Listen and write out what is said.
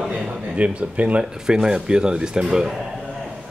James, a faint line appears on the distemper.